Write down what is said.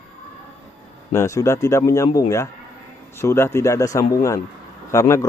Nah, sudah tidak menyambung ya. Sudah tidak ada sambungan. Karena